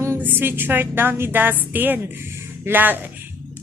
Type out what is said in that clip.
Sweatshirt daw ni Dustin.